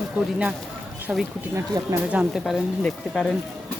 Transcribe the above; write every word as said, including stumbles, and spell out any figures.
করি না, সবই খুঁটিনাটি আপনারা জানতে পারেন, দেখতে পারেন।